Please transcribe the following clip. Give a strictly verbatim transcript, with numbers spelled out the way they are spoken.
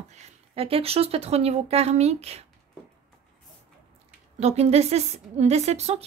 Il y a quelque chose peut-être au niveau karmique. Donc, une, déce- une déception qui